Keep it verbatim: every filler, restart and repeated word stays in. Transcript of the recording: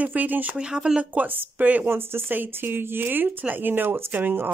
Reading, shall we have a look what Spirit wants to say to you to let you know what's going on?